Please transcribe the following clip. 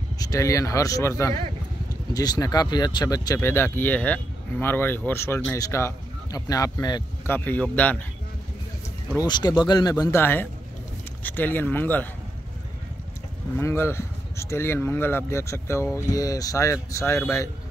Stallion Harshvardhan, जिसने काफ़ी अच्छे बच्चे पैदा किए हैं मारवाड़ी हॉर्स वर्ल्ड में, इसका अपने आप में काफ़ी योगदान है। और उसके बगल में बंधा है स्टेलियन मंगल, स्टेलियन मंगल आप देख सकते हो। ये शायद शायर भाई।